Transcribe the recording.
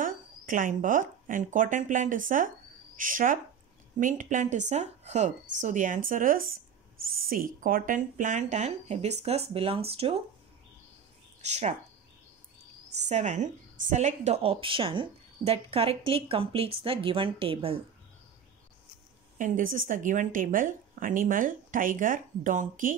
Climber, and cotton plant is a shrub, mint plant is a herb. So the answer is C. Cotton plant and hibiscus belongs to shrub. 7. Select the option that correctly completes the given table. And this is the given table: animal, tiger, donkey.